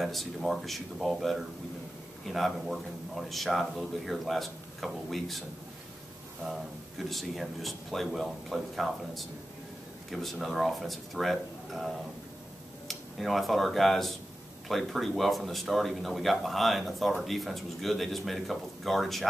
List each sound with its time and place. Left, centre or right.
0.0 s speech: centre
6.4 s speech: centre